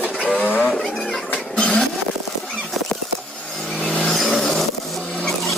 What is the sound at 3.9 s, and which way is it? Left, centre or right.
Vehicle, centre.